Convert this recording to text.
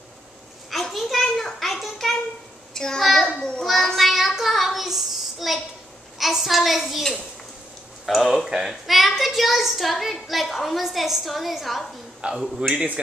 I think I know. I think I'm. Well, my uncle Javi's like as tall as you. Oh, okay. My Uncle Joe is taller, like almost as tall as Javi. Who do you think's